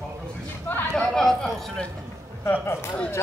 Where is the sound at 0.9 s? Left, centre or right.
Centre.